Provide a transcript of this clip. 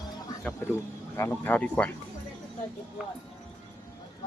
ครับไปดูร้านรองเท้าดีกว่า